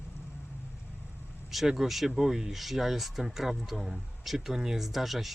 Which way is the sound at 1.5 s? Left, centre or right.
Centre.